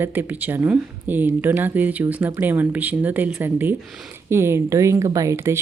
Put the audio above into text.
తెప్పించాను. ఏంటో నాకు ఇది చూసినప్పుడు ఏమనిపించిందో తెలుసండి, ఏంటో ఇంకా బయట.